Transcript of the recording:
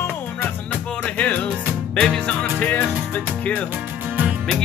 Rising up over the hills, baby's on a tear, she's fit to kill.